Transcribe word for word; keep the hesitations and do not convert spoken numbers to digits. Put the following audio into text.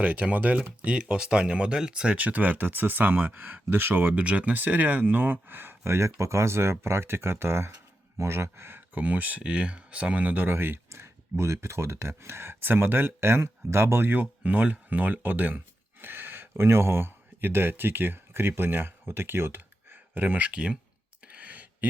Третя модель і остання модель, це четверта, це саме дешова бюджетна серія, але, як показує практика, та може комусь і саме недорогий буде підходити. Це модель N W нуль нуль один. У нього йде тільки кріплення, отакі от ремешки. І